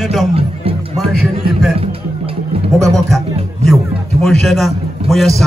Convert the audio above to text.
Ne dɔm, moanhwɛ ne yie pɛ, mobɛbɔ ka. Yiw, nti monhwɛ na moyɛ saa.